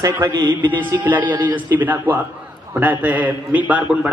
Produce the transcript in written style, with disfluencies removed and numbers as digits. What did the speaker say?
ᱠᱷᱚᱡ ᱜᱮ ᱵᱤᱫᱮᱥᱤ ᱠᱷᱤᱞᱟᱲᱤ ᱟᱹᱰᱤ ᱡᱟᱹᱥᱛᱤ ᱢᱮᱱᱟᱜ ᱠᱚᱣᱟ, ᱚᱱᱟᱛᱮ ᱢᱤᱫ ᱵᱟᱨ ᱵᱚᱱ।